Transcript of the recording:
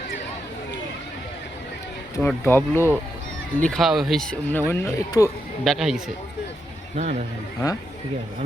তোমার ডব্লু লেখা হয়েছে, মানে অন্য একটু ব্যাকা হয়ে গেছে। না না। হ্যাঁ। ঠিক আছে।